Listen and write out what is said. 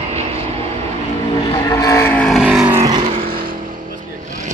Must be a